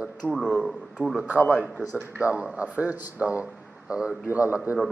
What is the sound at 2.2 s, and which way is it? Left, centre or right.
Speech, right.